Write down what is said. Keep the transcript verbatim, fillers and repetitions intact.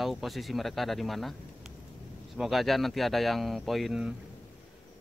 Tahu posisi mereka ada di mana. Semoga aja nanti ada yang poin.